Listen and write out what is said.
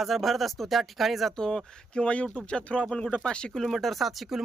बाजार भरत असतो त्या ठिकाणी जातो किंवा यूट्यूबच्या थ्रू आपण कुठं 500 किलोमीटर, 700 किलोमीटर.